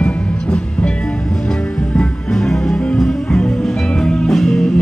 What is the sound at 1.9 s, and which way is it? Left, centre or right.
Music, centre.